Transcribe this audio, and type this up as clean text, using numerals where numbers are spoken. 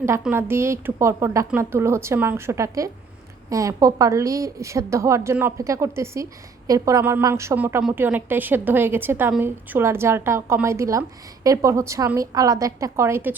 ঢাকনা দিয়ে একটু পরপর ঢাকনা তুলে হচ্ছে মাংসটাকে প্রপারলি সেদ্ধ হওয়ার জন্য অপেক্ষা করতেছি। এরপর আমার মাংস মোটামুটি অনেকটাই সেদ্ধ হয়ে গেছে, তা আমি চুলার জালটা কমাই দিলাম। এরপর হচ্ছে আমি আলাদা একটা কড়াইতে।